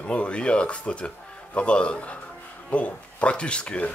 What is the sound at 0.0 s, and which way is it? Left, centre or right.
Speech, left.